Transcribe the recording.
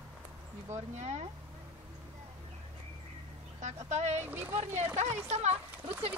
Výborně. Tak a tahej, výborně, tahej sama. Ruce.